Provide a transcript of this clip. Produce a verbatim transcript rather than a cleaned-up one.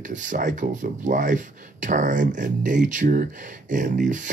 The cycles of life, time, and nature, and the